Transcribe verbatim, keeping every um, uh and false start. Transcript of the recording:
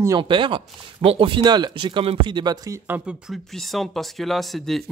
milliampères. Bon, au final, j'ai quand même pris des batteries un peu plus puissantes parce que là, c'est des